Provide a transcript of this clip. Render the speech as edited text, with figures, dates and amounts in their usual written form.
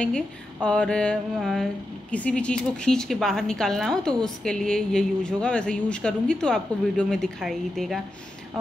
और किसी भी चीज़ को खींच के बाहर निकालना हो तो उसके लिए ये यूज होगा। वैसे यूज करूँगी तो आपको वीडियो में दिखाई देगा।